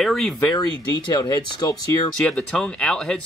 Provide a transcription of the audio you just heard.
Very, very detailed head sculpts here. So you have the tongue out head